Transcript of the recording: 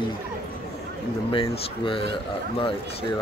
In the main square at night.